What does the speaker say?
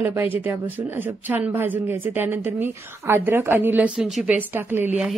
पाहिजे त्यापासून, असं छान भाजून घ्यायचं. त्यानंतर मी अद्रक आणि लसूणची पेस्ट टाकलेली आहे.